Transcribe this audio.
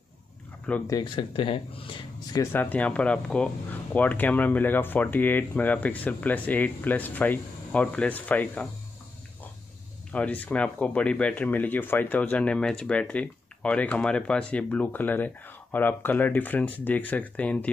आप लोग देख सकते हैं। इसके साथ यहाँ पर आपको क्वाड कैमरा मिलेगा 48 मेगापिक्सल प्लस 8 प्लस 5 और प्लस 5 का। और इसमें आपको बड़ी बैटरी मिलेगी 5000 mAh battery. और एक हमारे पास ये ब्लू कलर है और आप कलर डिफरेंस देख सकते हैं इन।